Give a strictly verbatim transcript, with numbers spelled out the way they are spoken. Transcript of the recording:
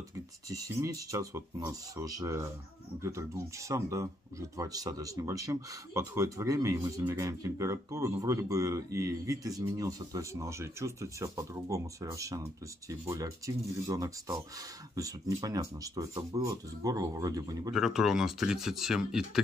тридцати семи. Сейчас вот у нас уже где-то к двум часам, да, уже два часа даже с небольшим, подходит время, и мы замеряем температуру. Ну, вроде бы и вид изменился, то есть она уже чувствует себя по-другому совершенно, то есть и более активный ребенок стал. То есть вот непонятно, что это было, то есть горло вроде бы не болит. Температура у нас тридцать семь и три.